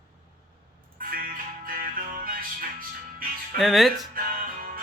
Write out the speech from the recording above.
Evet.